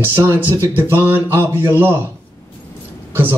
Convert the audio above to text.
Scientific divine, Abi'Allah, cause